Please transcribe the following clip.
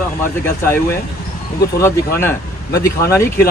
हमारे से गेस्ट आए हुए हैं, उनको थोड़ा दिखाना है। मैं दिखाना नहीं, खिलाना।